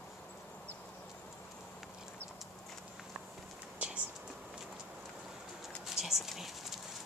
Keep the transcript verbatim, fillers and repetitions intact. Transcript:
Jesse. Jesse, come here.